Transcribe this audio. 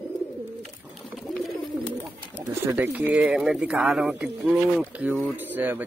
दोस्तों देखिए मैं दिखा रहा हूँ कितनी क्यूट से।